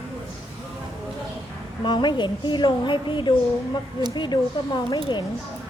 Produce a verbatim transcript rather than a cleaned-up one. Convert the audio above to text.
มองไม่เห็นที่ลงให้พี่ดูเมื่อคืนพี่ดูก็มองไม่เห็น